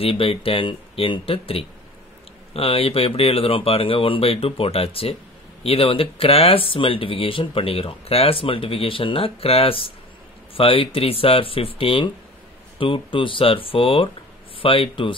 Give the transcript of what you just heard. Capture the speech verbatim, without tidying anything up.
Three by ten into three. இப்போ எப்படி எழுதுகிறோம் பாருங்கள். One by two போட்டாச்சு. இதை வந்து கிராஸ் மல்டிபிகேஷன் பண்ணிக்கிறோம். Cross மல்டிபிகேஷன்னா cross five three are fifteen, two two are four, five two.